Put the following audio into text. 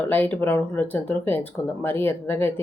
Light brown colour వచ్చేంత వరకు వేయించుకుందాం. మరీ ఎర్రగా అయితే.